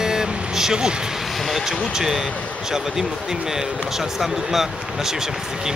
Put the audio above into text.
שירות, זאת אומרת שירות שעבדים נותנים, למשל סתם דוגמה, אנשים שמחזיקים.